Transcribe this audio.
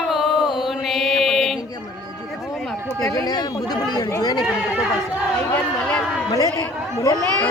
આવો ને. બધું જોઈએ ને. મળે.